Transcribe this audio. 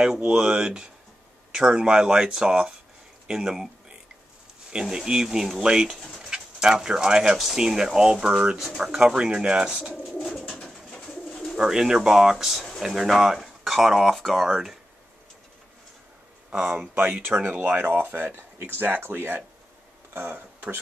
Would turn my lights off in the evening late after I have seen that all birds are covering their nest or in their box and they're not caught off guard by you turning the light off at exactly at